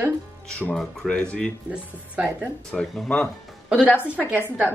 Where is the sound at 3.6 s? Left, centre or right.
Centre.